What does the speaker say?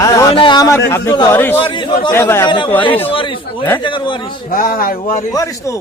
ওই নাই আমার। আপনি কি ওয়ারিশ? এ ভাই, আপনি কি ওয়ারিশ? হ্যাঁ। হ্যাঁ, ওয়ারিশ।